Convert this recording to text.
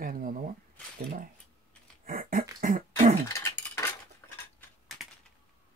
I had another one, didn't I?